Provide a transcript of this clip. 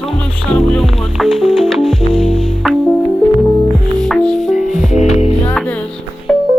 Tam da 3 tane bloğum var. Birader.